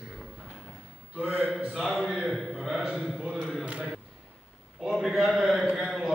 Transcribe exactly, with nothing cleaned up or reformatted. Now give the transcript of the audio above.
To je Zagorje, Varaždin, Podravina, taj. Ova brigada je krenula.